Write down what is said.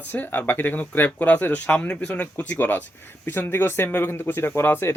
আছে, আর বাকিটা কিন্তু ক্র্যাপ করা আছে। এটা সামনে পিছনে কুচি করা আছে, পিছন দিকেও সেম ভাবে কিন্তু কুচিটা করা আছে। এটা।